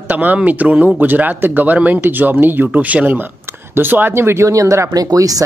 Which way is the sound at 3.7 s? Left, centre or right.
Right.